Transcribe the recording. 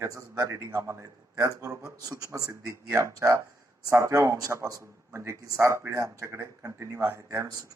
याचं सुद्धा रिडिंग आम्हाला येतं. त्याचबरोबर सूक्ष्मसिद्धी ही आमच्या सातव्या वंशापासून, म्हणजे की 7 पिढ्या आमच्याकडे कंटिन्यू आहे. त्यामुळे.